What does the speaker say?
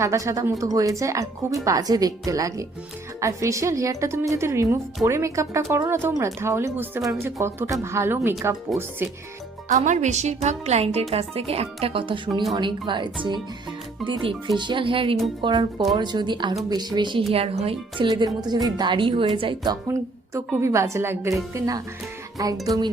সাদা সাদা মতো হয়ে যায় আর খুবই বাজে দেখতে লাগে। আর ফেসিয়াল হেয়ারটা তুমি যদি রিমুভ করে মেকআপটা করো না তোমরা, তাহলে বুঝতে পারবে যে কতটা ভালো মেকআপ বসছে। আমার বেশিরভাগ ক্লায়েন্টের কাছ থেকে একটা কথা শুনি অনেকবার যে, দিদি, facial hair remove করার পর যদি আরও বেশি বেশি হেয়ার হয়, ছেলেদের মতো যদি দাড়ি হয়ে যায়, তখন তো খুবই বাজে লাগবে দেখতে। না, একদমই।